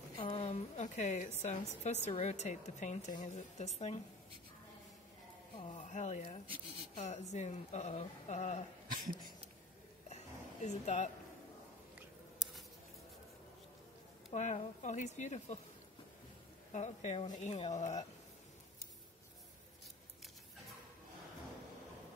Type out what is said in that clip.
Okay, so I'm supposed to rotate the painting. Is it this thing? Oh, hell yeah. Zoom. Uh-oh. Is it that? Wow. Oh, he's beautiful. Oh, okay, I want to email that.